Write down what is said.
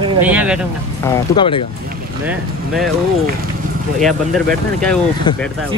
मैं यहाँ बैठूंगा। हाँ, तू कहाँ बैठेगा? मैं वो या बंदर बैठता है ना, क्या वो बैठता है।